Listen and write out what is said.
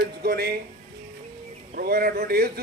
ఎంచుకొని ప్రభు అయినటువంటి యేసు.